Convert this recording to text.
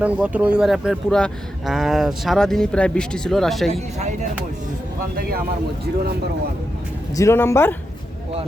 কারণ গত রবিবারে আপনার পুরা সারাদিনই প্রায় বৃষ্টি ছিল রাজশাহী। ওখান থেকে আমার 0 number 1। 0 number.